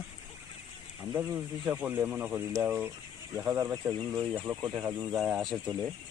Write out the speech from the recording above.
আমরা তো হিসাব করলে মনে করিলেও 1000 বাচ্চা জন লই 1 লক্ষ টাকা জন যায় আসে তোলে।